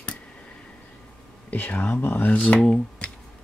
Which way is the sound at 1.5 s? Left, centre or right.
Left.